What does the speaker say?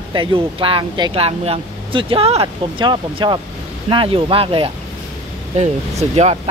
แต่อยู่กลางใจกลางเมือง สุดยอด ผมชอบ ผมชอบ น่าอยู่มากเลยอ่ะ เออ สุดยอด